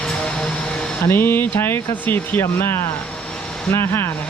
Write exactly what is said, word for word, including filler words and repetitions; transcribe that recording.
อันนี้ใช้คัสซีเทียมหน้า หน้าห้านะ